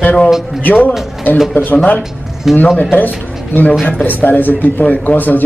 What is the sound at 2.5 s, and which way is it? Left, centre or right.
Speech, centre.